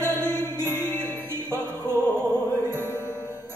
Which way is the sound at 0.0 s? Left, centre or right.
Right.